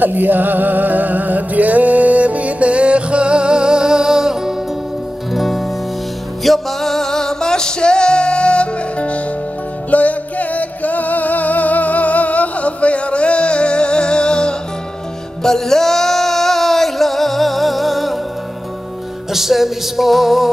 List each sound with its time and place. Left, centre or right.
0.0 s music: right; by 4.6 s centre
5.3 s music: centre; by 14.5 s left
15.4 s a sound: centre
19.3 s music: centre